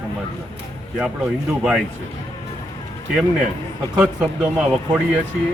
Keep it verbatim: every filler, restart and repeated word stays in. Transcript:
સમાજના જે આપણો હિન્દુ ભાઈ છે, તેમને સખત શબ્દોમાં વખોડીએ છીએ.